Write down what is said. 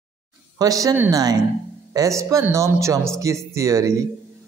Question 9. As per Noam Chomsky's theory,